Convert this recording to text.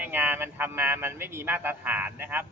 งานมันทำมามันไม่มีมาตรฐานนะครับ